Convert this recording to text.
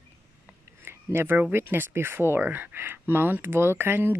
Never witnessed before. Mount Vulcan.